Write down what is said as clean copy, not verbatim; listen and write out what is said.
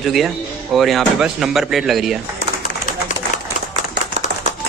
चुकी है और यहाँ पे बस नंबर प्लेट लग रही है।